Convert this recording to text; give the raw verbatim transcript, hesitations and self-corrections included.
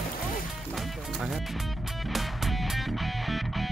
I have.